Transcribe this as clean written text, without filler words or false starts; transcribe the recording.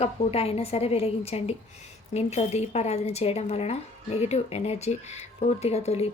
పూట అయినా సరే వెలిగించండి. ఇంట్లో దీపారాధన చేయడం వలన నెగిటివ్ ఎనర్జీ పూర్తిగా తొలగి.